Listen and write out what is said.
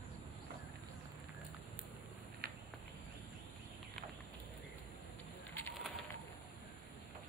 (no speech)